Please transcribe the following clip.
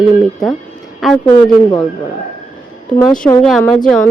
মিতা, আর কোনোদিন বলবো না। তোমার সঙ্গে আমার যে।